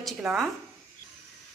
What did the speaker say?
வச்சுக்கலாம்.